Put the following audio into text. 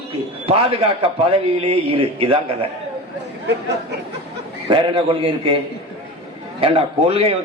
பாதுகாக்க பதவியிலே இரு. இதுதான் கதை. வேற என்ன கொள்கை இருக்கு? ஏண்டா கொள்கை?